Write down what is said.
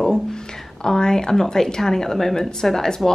I am not fake tanning at the moment, so that is why.